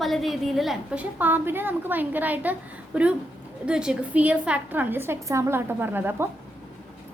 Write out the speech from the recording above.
പല രീതിയിലല്ലേ. പക്ഷേ പാമ്പിനെ നമുക്ക് ഭയങ്കരമായിട്ട് ഒരു ഇത് വെച്ചേക്കും, ഫിയർ ഫാക്ടറാണ്. ജസ്റ്റ് എക്സാമ്പിൾ ആട്ടോ പറഞ്ഞത്. അപ്പോൾ.